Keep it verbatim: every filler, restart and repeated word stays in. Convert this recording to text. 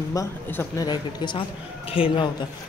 इस अपने रैकेट के साथ खेल रहा होता है।